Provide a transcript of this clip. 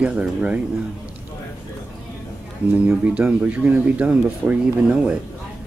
Together right now. And then you'll be done, but you're going to be done before you even know it.